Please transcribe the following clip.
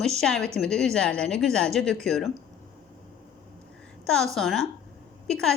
Şerbetimi de üzerlerine güzelce döküyorum. Daha sonra birkaç